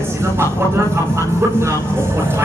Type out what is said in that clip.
ศิลปะวัฒนธรรมอันงดงามของคนไทย